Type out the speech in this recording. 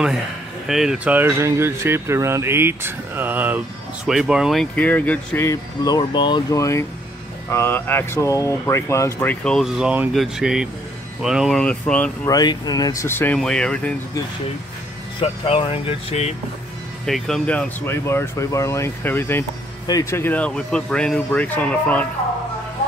Hey, the tires are in good shape. They're around 8. Sway bar link here, good shape. Lower ball joint, axle, brake lines, brake hose is all in good shape. Went over on the front right, and it's the same way. Everything's in good shape. Strut tower in good shape. Hey, come down, sway bar, sway bar link, everything. Hey, check it out. We put brand new brakes on the front.